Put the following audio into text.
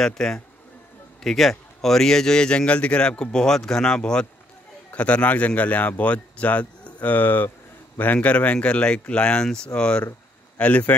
जाते हैं, ठीक है। और ये जो ये जंगल दिख रहा है आपको, बहुत घना, बहुत खतरनाक जंगल है यहाँ, बहुत ज़्यादा भयंकर भयंकर लाइक लायंस और एलिफेंट।